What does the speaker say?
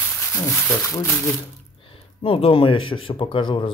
Ну, так выглядит. Ну, дома я еще все покажу.